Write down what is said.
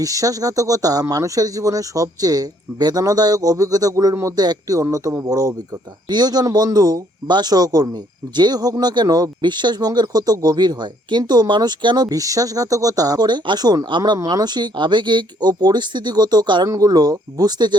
বিশ্বাসঘাতকতা মানুষের জীবনের সবচেয়ে বেদনাদায়ক অভিজ্ঞতাগুলোর মধ্যে একটি অন্যতম বড় অভিজ্ঞতা। প্রিয়জন, বন্ধু বা সহকর্মী যেই হোক না কেন, বিশ্বাসভঙ্গের ক্ষত গভীর হয়। কিন্তু মানুষ কেন বিশ্বাসঘাতকতা করে? আসুন আমরা মানসিক, আবেগিক ও পরিস্থিতিগত কারণগুলো বুঝতে।